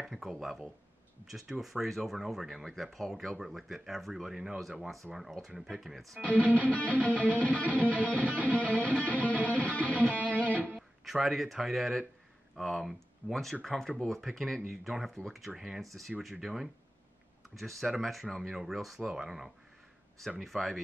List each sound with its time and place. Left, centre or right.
0.0 s speech: centre
6.1 s music: left
6.4 s music: right
6.7 s music: left
8.2 s music: right
8.5 s music: left
10.8 s speech: centre